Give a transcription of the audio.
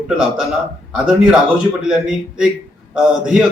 लावताना आदरणीय राघवजी पटेल यांनी एक ध्येय.